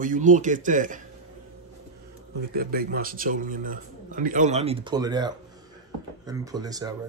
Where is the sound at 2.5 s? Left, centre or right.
Right; by 6.9 s centre.